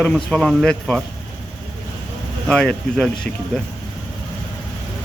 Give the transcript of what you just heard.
Falan led var. Gayet güzel bir şekilde.